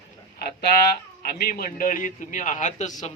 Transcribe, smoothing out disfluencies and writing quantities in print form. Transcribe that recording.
आता आम्ही मंडळी तुम्ही आहातच.